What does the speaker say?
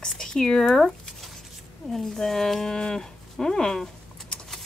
Next here, and then,